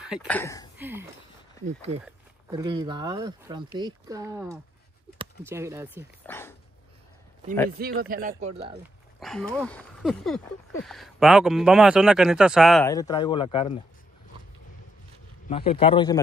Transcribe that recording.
Y que felicidades, Francisca. Muchas gracias. Y mis hijos se han acordado. No. Vamos a hacer una carnita asada. Ahí le traigo la carne. Más que el carro ahí se me